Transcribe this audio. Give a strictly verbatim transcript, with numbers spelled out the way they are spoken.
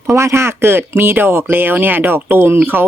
เพราะว่าถ้าเกิดมีดอกแล้วเนี่ย ดอกตูมเขา